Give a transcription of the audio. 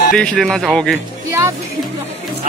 संदेश देना चाहोगे? कि आप।